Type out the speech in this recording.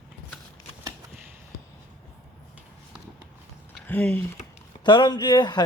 다람쥐의.